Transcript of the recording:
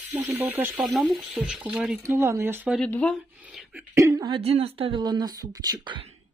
Можно было, конечно, по одному кусочку варить. Ну ладно, я сварю два, а один оставила на супчик.